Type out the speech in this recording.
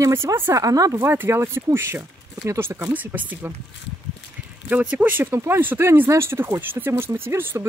Мотивация, она бывает вялотекущая. Вот меня тоже такая мысль постигла. Вялотекущая в том плане, что ты не знаешь, что ты хочешь, что тебя может мотивировать, чтобы